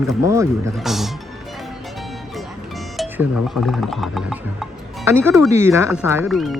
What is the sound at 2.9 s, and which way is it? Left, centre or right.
Speech, centre.